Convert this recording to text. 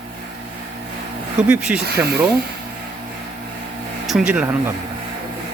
흡입 시스템으로 충진을 하는 겁니다.